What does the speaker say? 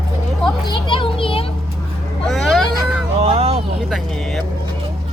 ผมหยิกได้อุ้งยิง เออ อ๋อ มีแต่เห็บ